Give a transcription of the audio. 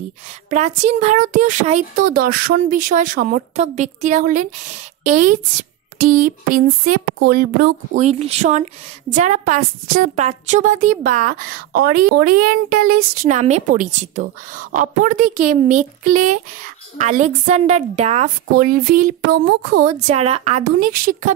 প্রাচীন ভারতীয় সাহিত্য ও দর্শন বিষয় সমর্থক ব্যক্তিরা হলেন H.T. Prinsep, Colebrooke, Wilson, যারা প্রাচ্যবাদী বা ওরিয়েন্টালিস্ট নামে পরিচিত। অপরদিকে মেকলে, আলেকজান্ডার ডাফ, কোলভিল প্রমুখ যারা আধুনিক শিক্ষা।